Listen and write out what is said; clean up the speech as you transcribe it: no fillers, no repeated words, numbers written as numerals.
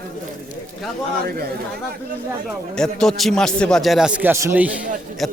এত চিম আসছে বাজারে আজকে আসলেই।